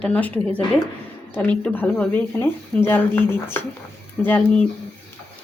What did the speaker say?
নষ্ট হয়ে যাবে। তো আমি একটু ভালোভাবে এখানে জাল দিয়ে দিচ্ছি। জাল নিয়ে।